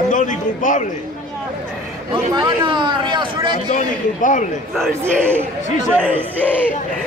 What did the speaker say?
Andoni culpable. Andoni culpable. Pois sí. Sí, señor. Pois sí.